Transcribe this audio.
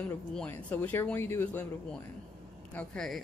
Limit of 1. So whichever one you do is limit of 1. Okay.